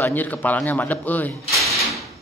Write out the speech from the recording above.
Anjir, kepalanya madep euy.